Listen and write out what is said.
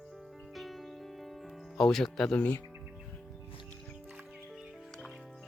पाहू शकता तुम्ही.